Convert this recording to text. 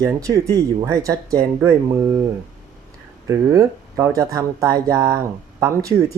ยนชื่อที่อยู่ให้ชัดเจนด้วยมือ หรือเราจะทำตายางปั๊มชื่อที่